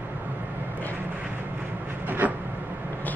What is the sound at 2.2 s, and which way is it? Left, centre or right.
Vehicle, right.